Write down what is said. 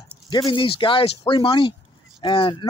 Giving these guys free money and